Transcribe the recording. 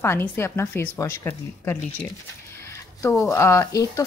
पानी से अपना फेस वॉश कर लीजिए। तो एक तो।